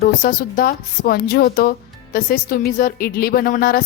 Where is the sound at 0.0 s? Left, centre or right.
Left.